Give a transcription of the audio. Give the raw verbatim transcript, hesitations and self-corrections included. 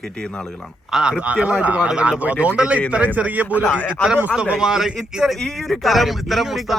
ചെയ്യുന്ന ആളുകളാണ്. ആ, ആ, ആ, കൃത്യമായിട്ട് വാർഡുകളിൽ പോയിട്ട് educate അതുകൊണ്ടല്ലേ ഇത്തരം ചെറിയ പോലും ഇത്തരം അല്ല, അത് അല്ല, മുസ്തഫമാരെ ഇത്തരം- ഈ ഒരു കാര്യം, ഇത്തരം ഇത്തരം ഈ ഒരു.